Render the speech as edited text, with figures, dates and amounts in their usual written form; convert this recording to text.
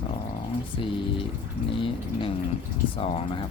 2 4นี้1 2นะครับ